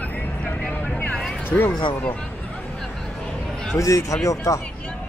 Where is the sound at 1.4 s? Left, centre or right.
Left.